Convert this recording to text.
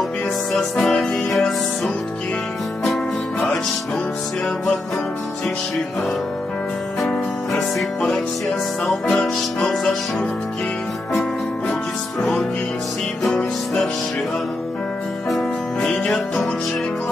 Без сознания сутки, очнулся, вокруг тишина. Просыпайся, солдат, что за шутки, будет строгий седой старшина. Меня тут же.